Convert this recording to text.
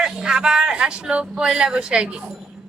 আবার আসলো পয়লা বৈশাখী।